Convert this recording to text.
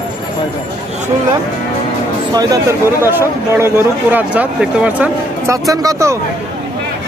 শুনলেন, 6 দাঁতের গরু দর্শক, বড় গরু, পুরাত জাত দেখতে পাচ্ছেন। চাচ্ছেন কত?